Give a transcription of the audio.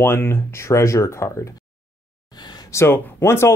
1 treasure card. So once all